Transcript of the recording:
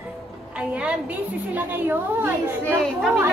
Ayan, busy sila ngayon. Busy. Naku, Kami.